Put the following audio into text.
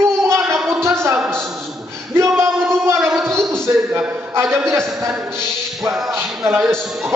N'umwana muto azagusuzugura. Niyo mpamvu n'umwana muto uzi gusenga ajya abwira Satani: "Kwa jina la Yesu."